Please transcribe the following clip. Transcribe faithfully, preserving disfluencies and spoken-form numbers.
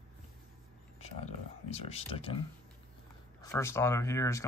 Try to, these are sticking. First auto here is